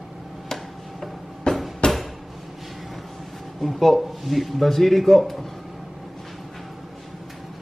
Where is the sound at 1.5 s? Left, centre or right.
Left.